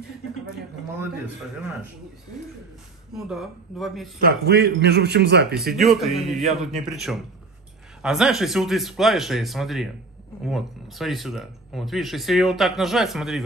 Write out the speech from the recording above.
Ну, молодец, понимаешь? Ну да, 2 месяца. Так, вы, между прочим, запись идет, и я тут ни при чем. А знаешь, если вот есть клавиша есть, смотри. Вот, смотри сюда. Вот, видишь, если ее вот так нажать, смотри.